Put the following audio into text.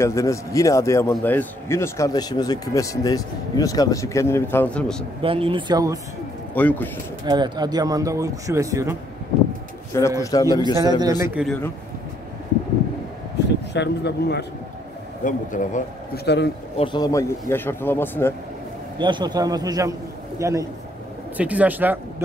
Geldiniz. Yine Adıyaman'dayız. Yunus kardeşimizin kümesindeyiz. Yunus kardeşim, kendini bir tanıtır mısın? Ben Yunus Yavuz. Oyun kuşçusu. Evet, Adıyaman'da oyun kuşu besliyorum. Şöyle kuşlarını da bir 20 senedir gösterebilirsin. emek veriyorum. İşte kuşlarımız da bunlar. Dön bu tarafa. Kuşların ortalama yaş ortalaması ne? Yaş ortalaması hocam yani 8 yaşla.